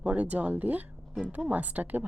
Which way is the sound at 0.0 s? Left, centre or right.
Right.